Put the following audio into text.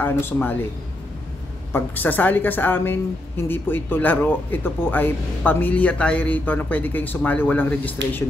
Paano sumali. Pag sasali ka sa amin, hindi po ito laro. Ito po ay pamilya tayo rito na pwede kayong sumali, walang registration.